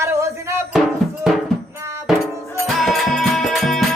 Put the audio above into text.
పోసిన పులుసు నా పులుసు.